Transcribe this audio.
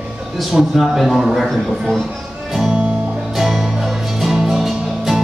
This one's not been on a record before.